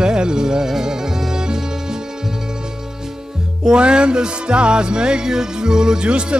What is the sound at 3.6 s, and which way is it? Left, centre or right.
Music, right.